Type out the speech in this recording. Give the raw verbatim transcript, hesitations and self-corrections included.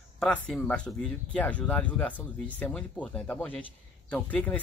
Pra cima embaixo do vídeo, que ajuda na divulgação do vídeo, isso é muito importante, tá bom, gente? Então clica nesse